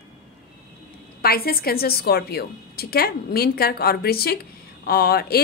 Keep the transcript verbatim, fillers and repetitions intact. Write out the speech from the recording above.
Pisces, cancer, Scorpio, ठीक है, mean, कर्क और वृश्चिक। और।